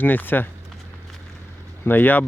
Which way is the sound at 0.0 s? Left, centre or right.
Left.